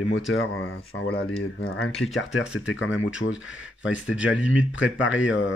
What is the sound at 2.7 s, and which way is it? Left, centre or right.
Speech, left.